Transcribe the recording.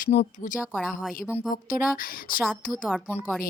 বিষ্ণুর পূজা করা হয় এবং ভক্তরা শ্রাদ্ধ তর্পণ করে।